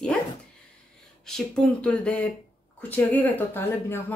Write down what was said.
Și punctul de cucerire totală, bine, acum.